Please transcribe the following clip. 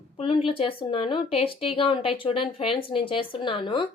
పుల్లుంట్లు చేస్తున్నాను. టేస్టీగా ఉంటాయి చూడండి ఫ్రెండ్స్, నేను చేస్తున్నాను.